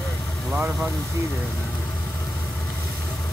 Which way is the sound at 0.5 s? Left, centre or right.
Centre.